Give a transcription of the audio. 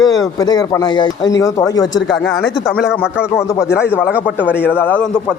பெரிய கருப்பண்ண இன்னைக்கு வந்து தொடங்கி வச்சிருக்காங்க. அனைத்து தமிழக மக்களுக்கும் வந்து பார்த்தீங்கன்னா இது வழங்கப்பட்டு வருகிறது. அதாவது வந்து.